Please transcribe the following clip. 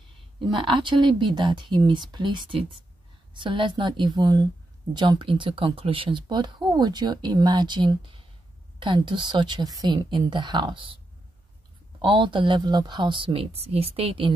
It might actually be that he misplaced it. So let's not even jump into conclusions. But who would you imagine can do such a thing in the house? All the Level Up housemates, he stayed in.